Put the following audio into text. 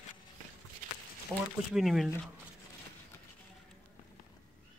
और कुछ भी नहीं मिल रहा।